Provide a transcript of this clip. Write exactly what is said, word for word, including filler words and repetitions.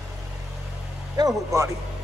Everybody.